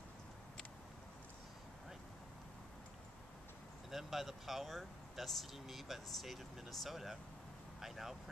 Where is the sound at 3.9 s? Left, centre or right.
Centre.